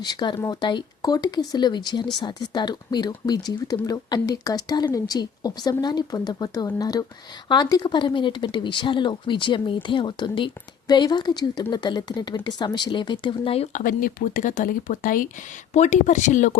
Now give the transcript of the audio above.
పరిష్కారం అవుతాయి. కోర్టు కేసుల్లో విజయాన్ని సాధిస్తారు. మీరు మీ జీవితంలో అన్ని కష్టాల నుంచి ఉపశమనాన్ని పొందబోతూ ఉన్నారు. ఆర్థికపరమైనటువంటి విషయాలలో విజయం మీదే అవుతుంది. వైవాహిక జీవితంలో తలెత్తినటువంటి సమస్యలు ఏవైతే ఉన్నాయో అవన్నీ పూర్తిగా తొలగిపోతాయి. పోటీ పరీక్షల్లో.